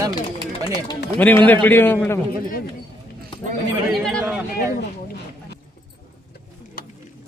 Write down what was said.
ಬನ್ನಿ ಮುಂದೆ PDO madam.